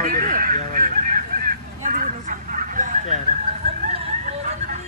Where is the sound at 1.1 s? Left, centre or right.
Right.